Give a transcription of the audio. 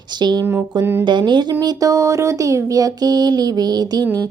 శ్రీముకుంద నిర్మితోరు దివ్యకేలి వేదిని.